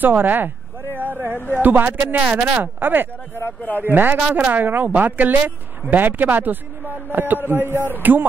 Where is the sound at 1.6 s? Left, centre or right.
Right.